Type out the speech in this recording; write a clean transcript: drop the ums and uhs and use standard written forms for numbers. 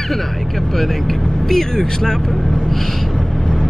Nou, ik heb denk ik 4 uur geslapen.